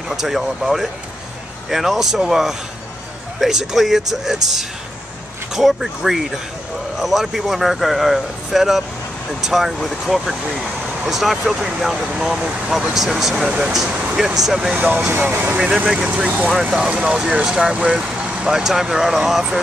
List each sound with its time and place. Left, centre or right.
0.1 s speech: centre
14.8 s speech: right
15.5 s speech: centre
18.5 s speech: centre